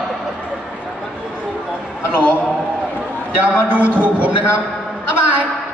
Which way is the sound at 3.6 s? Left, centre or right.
Right.